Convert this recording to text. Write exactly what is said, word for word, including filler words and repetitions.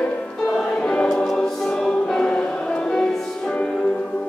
I know so well it's true.